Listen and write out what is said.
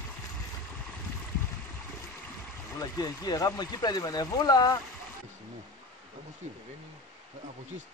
Βούλα, εκεί, εκεί, αγάπη μου, εκεί περίμενε. Βούλα! Ναι. Από εκεί. Από εκεί.